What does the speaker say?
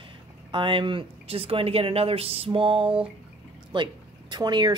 I'm just going to get another small, like 20 or